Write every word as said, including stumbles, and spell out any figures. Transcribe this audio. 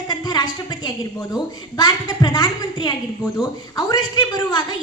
ರಾಷ್ಟ್ರಪತಿ ಆಗಿರ್ಬೋದು, ಭಾರತದ ಪ್ರಧಾನಮಂತ್ರಿ ಆಗಿರ್ಬೋದು, ಅವರಷ್ಟೇ ಬರುವಾಗ.